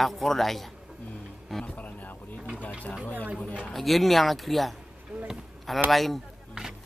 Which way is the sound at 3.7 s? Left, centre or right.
Centre.